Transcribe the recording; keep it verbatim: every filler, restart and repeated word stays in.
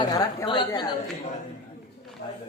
घरात ठेवायच्या.